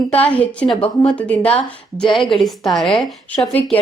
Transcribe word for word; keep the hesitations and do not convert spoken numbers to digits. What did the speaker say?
ಹೆಚ್ಚಿನ ಬಹುಮತದಿಂದ ಜಯಗಳಿಸುತ್ತಾರೆ. ಶಫೀಕ್.